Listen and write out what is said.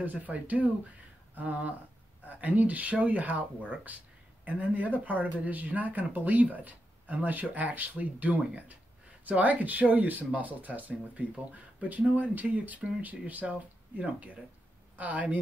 Because if I do, I need to show you how it works. And then the other part of it is you're not going to believe it unless you're actually doing it. So I could show you some muscle testing with people, but you know what? Until you experience it yourself, you don't get it. I mean,